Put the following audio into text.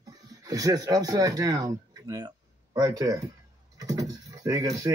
It sits upside down. Yeah. Right there. So you can see.